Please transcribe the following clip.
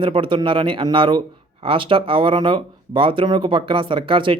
పడుతున్నారని అన్నారు. హాస్టల్ ఆవరణలో బాత్రూంలకు పక్కన సర్కారు.